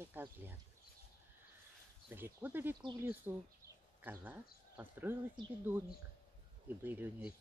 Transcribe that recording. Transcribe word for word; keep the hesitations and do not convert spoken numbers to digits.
Козлят. Далеко-далеко в лесу коза построила себе домик, и были у нее.